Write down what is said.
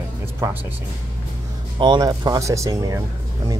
It's processing. All that processing, man. Let me